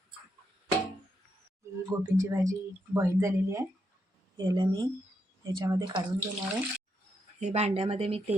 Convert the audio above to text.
ही गोपींची भाजी बॉईल झालेली आहे. याला मी याच्यामध्ये काढून घेणार आहे. हे भांड्यामध्ये मी तेल.